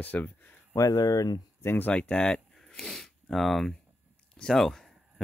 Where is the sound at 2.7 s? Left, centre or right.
Centre.